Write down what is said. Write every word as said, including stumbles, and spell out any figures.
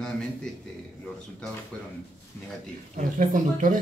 Este, los resultados fueron negativos. ¿A los tres conductores?